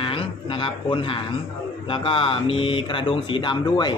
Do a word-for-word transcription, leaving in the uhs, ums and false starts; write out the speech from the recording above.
างนะครับโคนหางแล้วก็มีกระโดงสีดำด้วย